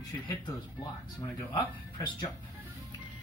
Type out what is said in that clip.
You should hit those blocks. You want to go up? Press jump.